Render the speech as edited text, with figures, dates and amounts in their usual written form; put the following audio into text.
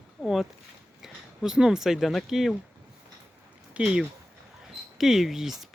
От. В основному все йде на Київ. Київ їсть.